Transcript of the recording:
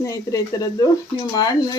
ಸ್ನೇಹಿತರೆ, ಈ ಥರದ್ದು ನೀವು ಮಾಡಿ.